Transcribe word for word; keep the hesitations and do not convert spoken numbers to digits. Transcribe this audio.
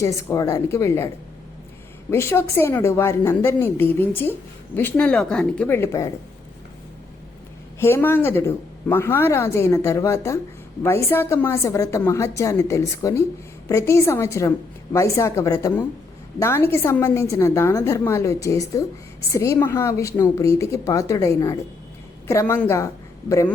చేసుకోవడానికి వెళ్ళాడు. విశ్వక్సేనుడు వారినందరినీ దీవించి విష్ణులోకానికి వెళ్ళిపోయాడు. హేమాంగదుడు మహారాజైన తరువాత వైశాఖ మాస వ్రత మహత్యాన్ని తెలుసుకొని ప్రతి సంవత్సరం వైశాఖ వ్రతము, దానికి సంబంధించిన దాన ధర్మాలు చేస్తూ శ్రీ మహావిష్ణువు ప్రీతికి పాత్రుడైనాడు. క్రమంగా బ్రహ్మ.